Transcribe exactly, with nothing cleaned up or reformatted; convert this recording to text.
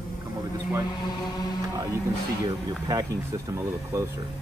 Come over this way. Uh, you can see your, your packing system a little closer.